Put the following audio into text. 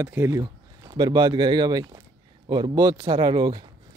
मत खेलियो, बर्बाद करेगा भाई। और बहुत सारा लोग।